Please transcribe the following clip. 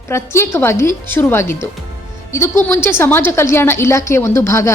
ಪ್ರತ್ಯೇಕವಾಗಿ ಶುರುವಾಗಿದ್ದು. ಇದಕ್ಕೂ ಮುಂಚೆ ಸಮಾಜ ಕಲ್ಯಾಣ ಇಲಾಖೆಯ ಒಂದು ಭಾಗ.